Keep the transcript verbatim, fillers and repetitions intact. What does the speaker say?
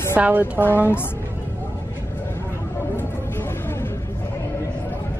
Salad tongs.